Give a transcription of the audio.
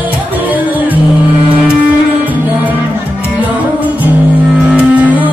Yana yana. Kül oldu.